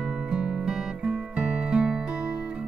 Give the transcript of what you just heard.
(no speech)